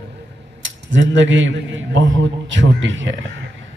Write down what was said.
जिंदगी बहुत छोटी है।